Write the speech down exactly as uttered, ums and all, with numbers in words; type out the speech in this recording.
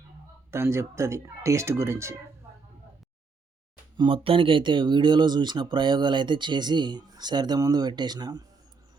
తను చెప్తుంది టేస్ట్ గురించి. మొత్తానికైతే వీడియోలో చూసిన ప్రయోగాలు అయితే చేసి సరిత ముందు పెట్టేసిన.